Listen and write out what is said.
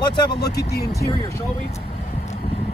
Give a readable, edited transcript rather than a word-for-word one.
Let's have a look at the interior, shall we?